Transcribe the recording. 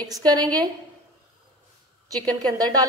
Mix करेंगे, chicken के अंदर डालेंगे।